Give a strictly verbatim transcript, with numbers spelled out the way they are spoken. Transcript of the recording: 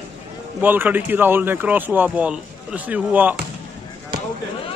Ball खड़ी की राहुल ने, क्रॉस हुआ बॉल, रिसीव हुआ।